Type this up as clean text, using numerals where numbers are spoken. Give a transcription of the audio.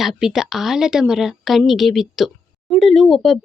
ಹಬ್ಬಿದ್ದ ಆಲದ ಮರ ಕಣ್ಣಿಗೆ ಬಿತ್ತು. ನೋಡಲು ಒಬ್ಬ.